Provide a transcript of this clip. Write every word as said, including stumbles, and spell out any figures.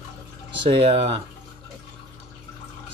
Sea.